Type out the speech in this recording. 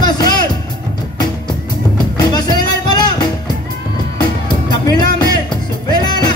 Pasal. Pasal lé pa la. Tapé la min, sofé la la.